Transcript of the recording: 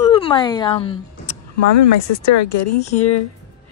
My mom and my sister are getting here.